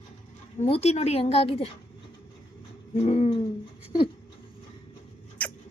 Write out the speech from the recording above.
ಮೂತಿ ನೋಡಿ ಹೆಂಗಾಗಿದೆ.